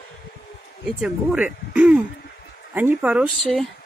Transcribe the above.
Эти горы, они поросшие.